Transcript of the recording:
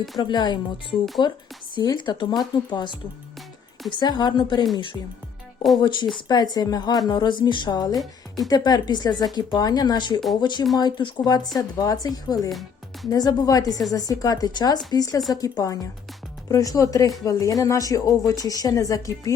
Відправляємо цукор, сіль та томатну пасту. І все гарно перемішуємо. Овочі з спеціями гарно розмішали, і тепер після закипання наші овочі мають тушкуватися 20 хвилин. Не забувайтеся засікати час після закипання. Пройшло 3 хвилини, наші овочі ще не закипіли.